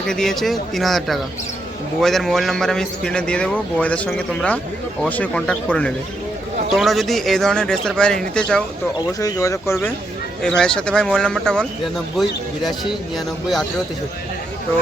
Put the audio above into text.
দিয়েছে 3000 টাকা। বুবাইদার mobile number আমি স্ক্রিনে দিয়ে দেবো, বুবাইদার সঙ্গে তোমরা অবশ্যই কন্ট্যাক্ট করে নেবে। তো তোমরা যদি এই ধরনের রেসার পায়রা নিতে চাও তো অবশ্যই যোগাযোগ করবে এই ভাইয়ের সাথে। ভাই, মোবাইল নাম্বারটা বল। 9282991863। তো।